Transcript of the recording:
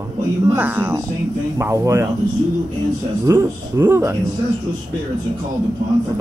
Well, you might say the same thing 矛佢啊 about the Zulu ancestors. Ancestral spirits are called upon for